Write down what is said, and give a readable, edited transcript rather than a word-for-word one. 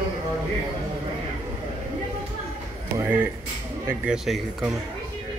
Right here, I guess they could come.